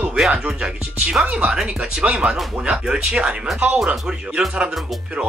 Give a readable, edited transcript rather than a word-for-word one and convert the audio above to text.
왜 안 좋은지 알겠지? 지방이 많으니까. 지방이 많으면 뭐냐? 멸치 아니면 파워란 소리죠. 이런 사람들은 목표를